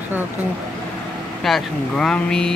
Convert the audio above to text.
Something. Got some grummies.